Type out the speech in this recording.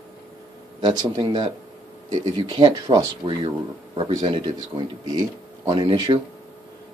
That's something that if you can't trust where your representative is going to be on an issue,